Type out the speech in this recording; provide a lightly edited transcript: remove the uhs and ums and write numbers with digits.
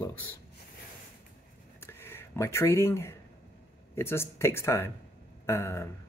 Close. My trading, it just takes time.